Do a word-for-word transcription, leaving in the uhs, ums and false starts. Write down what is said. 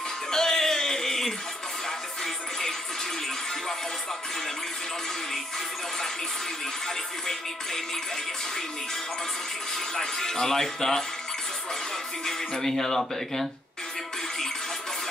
Hey! I like that. Let me hear that bit again.